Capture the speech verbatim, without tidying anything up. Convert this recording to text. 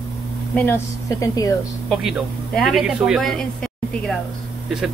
Menos setenta y dos. Poquito. Déjame te pongo en, en centígrados.